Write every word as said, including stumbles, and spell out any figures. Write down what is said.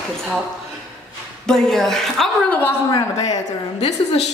Can talk. But yeah, I'm really walking around the bathroom. This is a